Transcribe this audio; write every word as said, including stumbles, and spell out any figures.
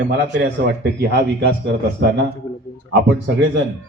मला तरी असं वाटतं की हा विकास करत असताना आपण सगळेजण.